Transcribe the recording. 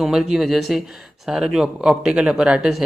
उम्र की वजह से सारा जो ऑप्टिकल अपराटस है।